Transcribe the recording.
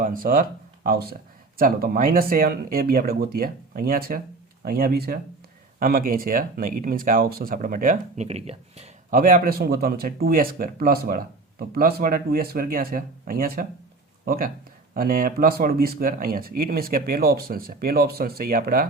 Answer આવશે. ચાલો, તો -7ab આપણે ગોતીએ. અહીંયા છે, અહીંયા બી છે, આમાં ક્યાંય છે નહીં. It means કે આ ઓપ્શન્સ આપણા માટે નીકળી ગયા. હવે આપણે શું ગોતવાનું છે? ટુ એ સ્ક્વેર પ્લસવાળા. તો પ્લસવાળા ટુ એ સ્ક્વેર ક્યાં છે? અહીંયા છે, ઓકે. અને પ્લસવાળું બી સ્ક્વેર અહીંયા છે. It means કે પહેલો ઓપ્શન છે એ આપણા.